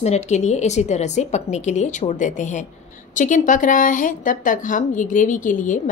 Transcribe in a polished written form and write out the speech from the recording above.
Minute के लिए इसी तरह से पकने के लिए छोड़ देते हैं। चिकन पक रहा है तब तक हम ये ग्रेवी के लिए